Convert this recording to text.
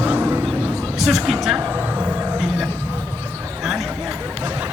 ശുഷ്കിച്ച? ഇല്ല, ഞാനില്ല.